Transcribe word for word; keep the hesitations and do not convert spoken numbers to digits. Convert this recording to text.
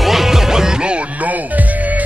Lord knows.